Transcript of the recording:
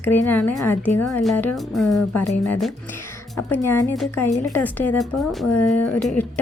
സൺസ്ക്രീനാണ് അധികം എല്ലാവരും പറയുന്നത്. അപ്പോൾ ഞാനിത് കയ്യിൽ ടെസ്റ്റ് ചെയ്തപ്പോൾ ഒരു ഇട്ട